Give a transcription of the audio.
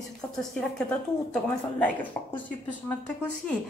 Si è fatta stiracchiata tutta, come fa lei che fa così e poi si mette così.